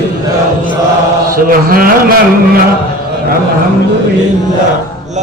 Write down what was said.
সুবহানাল্লাহ, আলহামদুলিল্লাহ।